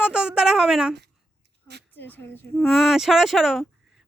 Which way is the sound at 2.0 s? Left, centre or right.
Left.